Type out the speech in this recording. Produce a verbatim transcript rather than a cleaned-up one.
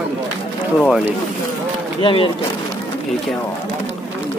To'rt oylik. Bu ham erkak. Erkak.